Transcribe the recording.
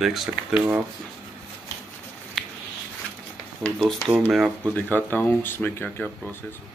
देख सकते हो आप। और दोस्तों मैं आपको दिखाता हूँ इसमें क्या क्या प्रोसेस।